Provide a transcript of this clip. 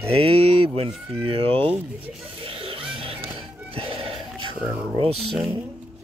Dave Winfield. Trevor Wilson.